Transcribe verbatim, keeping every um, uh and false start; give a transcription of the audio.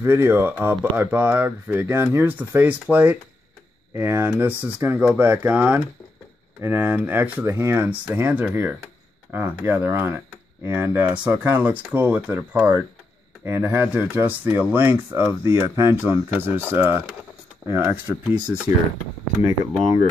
Video, uh, biography. Again, here's the faceplate, and this is gonna go back on. And then actually the hands, the hands are here. Uh, yeah, they're on it. And uh, so it kinda looks cool with it apart. And I had to adjust the length of the uh, pendulum because there's uh, you know, extra pieces here to make it longer.